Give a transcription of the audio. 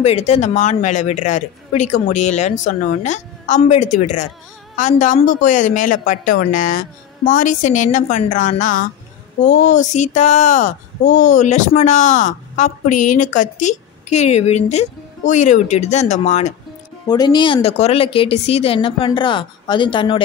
எடுத்து அந்த மான் மேலே விடுறாரு. பிடிக்க முடியலைன்னு சொன்ன உடனே அம்பு எடுத்து விடுறார். அந்த அம்பு போய் அது மேலே பட்ட உடனே மாரீசன் என்ன பண்ணுறான்னா, ஓ சீதா, ஓ லக்ஷ்மணா அப்படின்னு கத்தி கீழே விழுந்து உயிரை விட்டுடுது அந்த மான். உடனே அந்த குரலை கேட்டு சீதை என்ன பண்ணுறா, அதுவும் தன்னோட